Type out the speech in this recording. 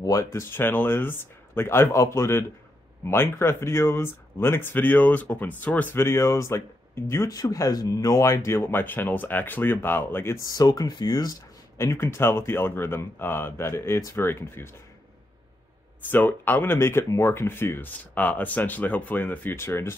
What this channel is. Like, I've uploaded Minecraft videos, Linux videos, open source videos. Like, YouTube has no idea what my channel is actually about. Like, it's so confused, and you can tell with the algorithm that it's very confused. So I'm going to make it more confused, essentially, hopefully in the future, and just